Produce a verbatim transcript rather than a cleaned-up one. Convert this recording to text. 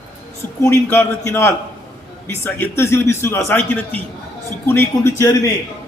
சுக்கூனின் காரணத்தினால். பிஸ் எத்தசில் பிசு சாக்கினத்தி, சுக்கூனை கொண்டு சேருமே.